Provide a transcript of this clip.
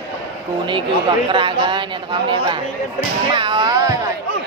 គូនេះគឺក៏ក្រាកហើយអ្នកទាំងអស់គ្នាបាទមកហើយបាទ។